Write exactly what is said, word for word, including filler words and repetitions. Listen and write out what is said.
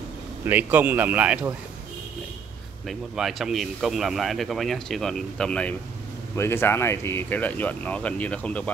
Lấy công làm lãi thôi. Đấy, lấy một vài trăm nghìn công làm lãi thôi các bác nhé. Chứ còn tầm này với cái giá này thì cái lợi nhuận nó gần như là không được bao.